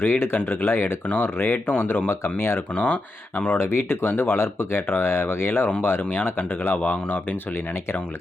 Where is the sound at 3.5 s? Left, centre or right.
Left.